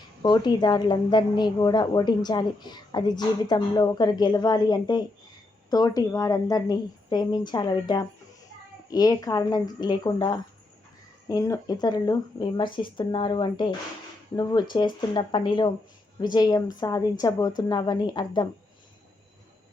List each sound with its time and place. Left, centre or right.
0.2 s a woman's voice: centre